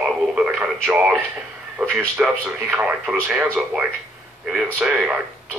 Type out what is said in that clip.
A little bit. I kind of jogged a few steps, and he kind of like put his hands up, like, and he didn't say anything. Like,